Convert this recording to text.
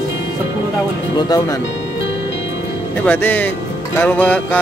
10 tahun. 10 tahunan. Ini berarti kalau